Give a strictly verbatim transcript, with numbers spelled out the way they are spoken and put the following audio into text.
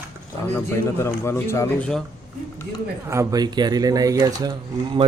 આના ભાઈને તો રમવાનું ચાલુ છે. આ ભાઈ કેરી લઈને આવી ગયા છે.